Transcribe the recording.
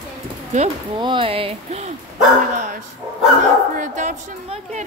Good boy. Oh my gosh. Not for adoption. Look at